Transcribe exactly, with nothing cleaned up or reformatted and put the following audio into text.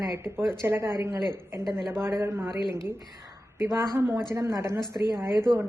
ഇപ്പോൾ ചില കാര്യങ്ങളിൽ എൻ്റെ നിലപാടുകൾ മാറിയില്ലെങ്കിൽ വിവാഹമോചനം നടന്ന സ്ത്രീ ആയതുകൊണ്ട്.